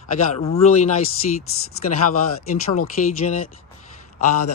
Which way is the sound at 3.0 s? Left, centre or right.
Left.